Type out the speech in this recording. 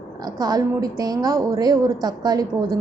கால் மூடி தேங்காய், ஒரே ஒரு தக்காளி போதுங்க.